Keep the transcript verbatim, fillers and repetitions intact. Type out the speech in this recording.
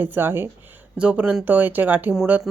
आहे. जोपर्यंत याच्या गाठी मुडत.